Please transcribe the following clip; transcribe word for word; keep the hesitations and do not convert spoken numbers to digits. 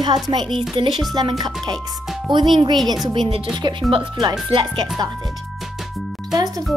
How to make these delicious lemon cupcakes. All the ingredients will be in the description box below, so let's get started. First of all,